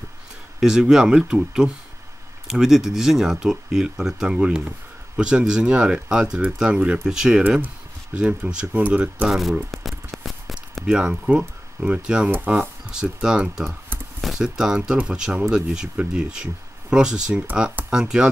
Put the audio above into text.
Eseguiamo il tutto e vedete disegnato il rettangolino. Possiamo disegnare altri rettangoli a piacere, per esempio un secondo rettangolo bianco, lo mettiamo a 70 70, lo facciamo da 10 x 10. Processing ha anche